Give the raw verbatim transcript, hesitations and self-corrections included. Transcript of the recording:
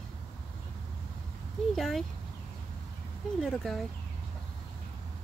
Hey guy. Hey little guy.